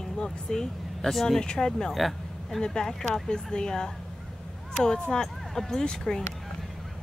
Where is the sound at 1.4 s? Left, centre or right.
Left.